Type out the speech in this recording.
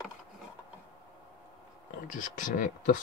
I'll just connect this.